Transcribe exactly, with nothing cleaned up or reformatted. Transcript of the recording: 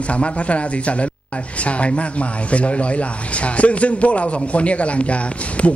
สามารถพัฒนาสีสันและลาย ใช่ ไปมากมายเป็นร้อยร้อยๆลาย ใช่ ซึ่งซึ่งพวกเราสองคนเนี่ยกำลังจะบุก